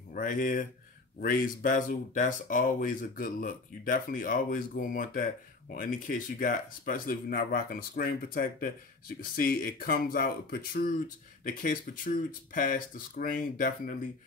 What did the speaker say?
Right here, raised bezel, that's always a good look. You definitely always gonna want that on any case you got, especially if you're not rocking a screen protector. As you can see, it comes out, it protrudes, the case protrudes past the screen. Definitely